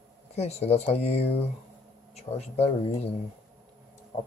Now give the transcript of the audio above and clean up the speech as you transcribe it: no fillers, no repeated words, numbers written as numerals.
Okay, so that's how you charge the batteries and